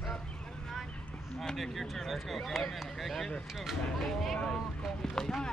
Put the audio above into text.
All right, Nick, your turn. Let's go. Drive in, okay, kid? Let's go.